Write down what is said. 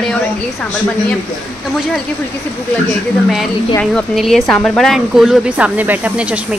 और इडली सांभर बनी है, तो मुझे हल्की फुल्की सी भूख लग गई थी, तो मैं लेके आई हूँ अपने लिए सांभर बड़ा। एंड गोलू अभी सामने बैठा अपने चश्मे।